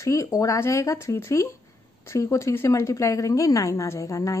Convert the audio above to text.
3 और आ जाएगा, 3 3 3 को 3 से मल्टीप्लाई करेंगे 9 आ जाएगा, 9।